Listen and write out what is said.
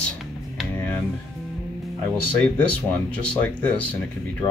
And I will save this one just like this, and it can be drawn.